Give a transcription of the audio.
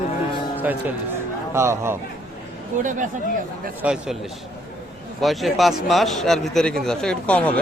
46। হ্যাঁ হ্যাঁ, 46। বয়সে 5 মাস আর ভিতরে কিন্তু দর্শক একটু কম হবে।